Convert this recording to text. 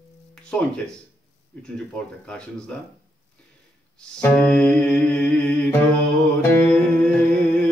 Son kez üçüncü porte karşınızda. Si, do, re.